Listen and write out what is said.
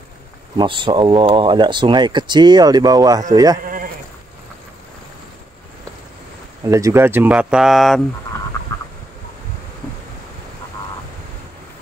Masya Allah, ada sungai kecil di bawah tuh ya. Ada juga jembatan.